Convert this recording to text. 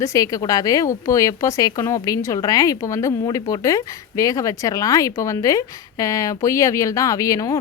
சேர்க்கக்கூடாது. உப்பு எப்போ சேர்க்கணும் அப்படின்னு சொல்கிறேன். இப்போ வந்து மூடி போட்டு வேக வச்சிடலாம். இப்போ வந்து பொய் அவியல் தான் அவியணும்.